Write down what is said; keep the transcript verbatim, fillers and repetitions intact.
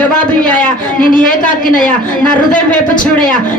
జవాబు ఇయ్యయ్యా. నేను ఏకాకినయ్యా, నా హృదయం వైపు చూడయ్యా.